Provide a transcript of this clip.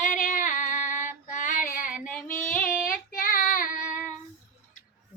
काळ्यान मेत्या.